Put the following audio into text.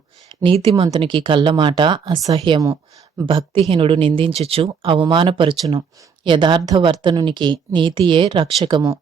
నీతిమంతునికి కళ్ళమాట అసహ్యము. భక్తిహీనుడు నిందించుచు అవమానపరచును. యథార్థవర్తనునికి నీతియే రక్షకము.